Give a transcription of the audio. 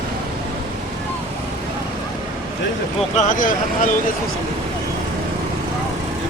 मोकळा हात हलवू देत.